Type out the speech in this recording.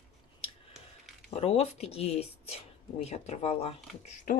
Рост есть. Ой, оторвала. Вот что?